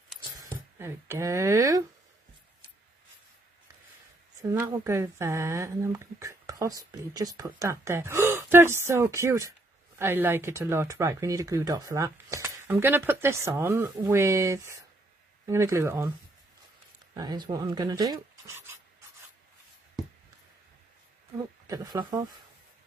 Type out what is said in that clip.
There we go. So that will go there, and then we could possibly just put that there. That is so cute. I like it a lot. Right, we need a glue dot for that. I'm going to put this on with, I'm going to glue it on. That is what I'm going to do. Oh, get the fluff off.